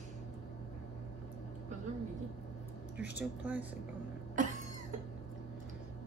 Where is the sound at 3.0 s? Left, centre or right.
Centre.